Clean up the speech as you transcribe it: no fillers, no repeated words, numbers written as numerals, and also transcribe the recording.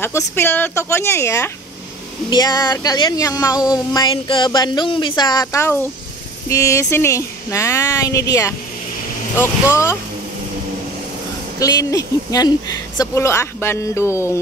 Aku spill tokonya ya, biar kalian yang mau main ke Bandung bisa tahu di sini. Nah, ini dia toko Kliningan 10A Bandung.